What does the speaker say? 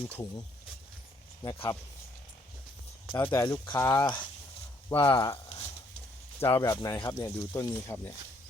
ถุง นะครับ แล้วแต่ลูกค้า ว่า จะเอาแบบไหนครับเนี่ยดูต้นนี้ครับเนี่ย